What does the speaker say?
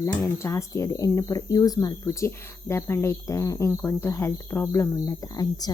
ಯಾನ್ ಜಾಸ್ತಿ ಅದು ಎಣ್ಣೆ ಪೂರ ಯೂಸ್ ಮಲ್ಪುಜಿ. ದಾಯೆ ಪಂಡ ಇತ್ತೆ ಎಂಕ್ ಒಂತೆ ಹೆಲ್ತ್ ಪ್ರಾಬ್ಲಮ್ ಉಂಡತ ಅಂಚ.